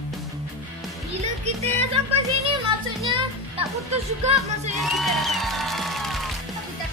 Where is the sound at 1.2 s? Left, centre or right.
Centre.